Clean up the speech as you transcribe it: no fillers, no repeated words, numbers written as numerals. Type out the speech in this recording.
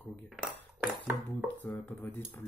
Округе. То есть их будут подводить.